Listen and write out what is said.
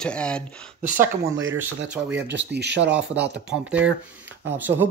To add the second one later, so that's why we have just the shut off without the pump there. So he'll